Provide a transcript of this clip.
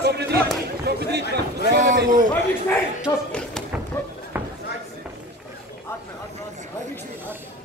Bravo.